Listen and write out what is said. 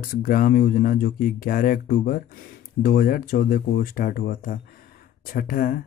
ग्राम योजना जो कि 11 अक्टूबर 2014 को स्टार्ट हुआ था। छठा है।